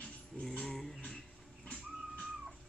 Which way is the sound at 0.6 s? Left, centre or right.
Centre.